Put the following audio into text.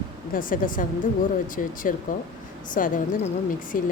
கசகசா வந்து ஊற வச்சு வச்சுருக்கோம். ஸோ அதை வந்து நம்ம மிக்சியில்.